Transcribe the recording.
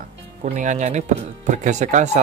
Kuningannya ini bergesekan.